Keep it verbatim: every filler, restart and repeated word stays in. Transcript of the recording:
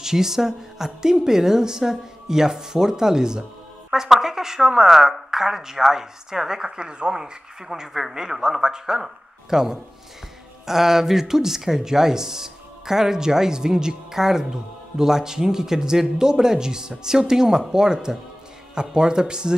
Justiça, a temperança e a fortaleza. Mas por que que chama cardeais? Tem a ver com aqueles homens que ficam de vermelho lá no Vaticano? Calma. A virtudes cardeais, cardeais vem de cardo, do latim, que quer dizer dobradiça. Se eu tenho uma porta, a porta precisa